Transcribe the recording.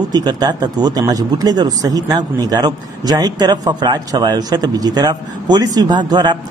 પ્રવૃત્તિ કરતા તત્વો તેમજ બુટલેગરો સહિતના ગુનેગારો જ્યાં એક તરફ ફફડાટ છવાયો છે, તો બીજી તરફ પોલીસ વિભાગ દ્વારા.